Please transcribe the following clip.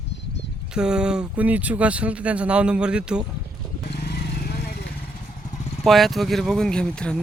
तर कोणी इच्छुक असेल तर त्यांचा नाव नंबर देतो. पायात वगैरे बघून घ्या मित्रांनो.